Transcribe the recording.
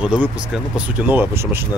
Года выпуска. Ну, по сути, новая, потому что машина